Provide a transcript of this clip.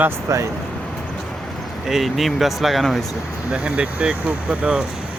রাস্তায় এই নিম গাছ লাগানো হয়েছে। দেখেন দেখতে খুব কত।